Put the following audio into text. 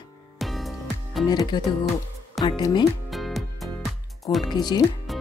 हमने रखे हुए वो आटे में कोट कीजिए।